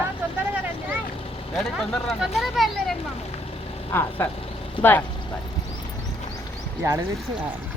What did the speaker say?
తొందరగా రండి. డాడీ, తొందరగా రండి. తొందరగా బయలుదేరండి మామ. సరే. బాయ్. బాయ్. ఈ అడవి.